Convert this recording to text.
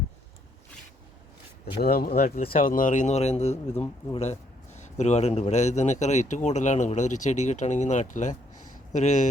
ഇത് നമ്മുടെ നാട്ടിൽ ശവന്നാറി എന്ന് പറയുന്നത് ഇതും ഇവിടെ ഒരുപാടുണ്ട്. ഇവിടെ ഇതിനൊക്കെ റേറ്റ് കൂടുതലാണ്. ഇവിടെ ഒരു ചെടി കിട്ടണമെങ്കിൽ നാട്ടിലെ ഒരു